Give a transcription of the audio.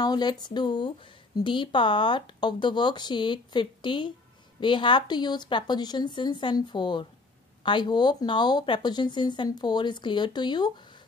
Now let's do D part of the worksheet 50. We have to use preposition since and for. I hope now preposition since and for is clear to you.